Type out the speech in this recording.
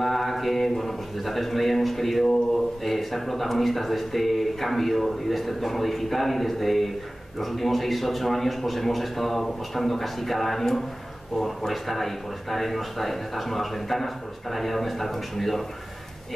Que, bueno, pues desde Atresmedia hemos querido ser protagonistas de este cambio y de este entorno digital, y desde los últimos 6 o 8 años pues hemos estado apostando casi cada año por estar ahí, por estar en estas nuevas ventanas, por estar allá donde está el consumidor.